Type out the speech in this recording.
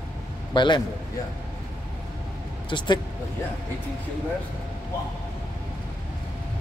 By land? Yeah. Just take. Yeah, 18 kilograms. Wow.